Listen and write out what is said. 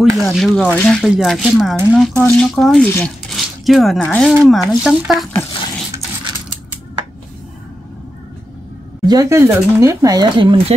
Dền vô rồi nha, bây giờ cái màu nó có gì nè, chứ hồi nãy mà nó trắng tắt à. Với cái lượng nếp này thì mình sẽ